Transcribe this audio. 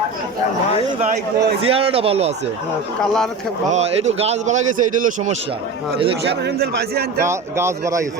চেহারাটা ভালো আছে। কালার। হ্যাঁ, একটু গাছ বাড়া গেছে, এটা হলো সমস্যা। এই যে গাছ বাড়া গেছে।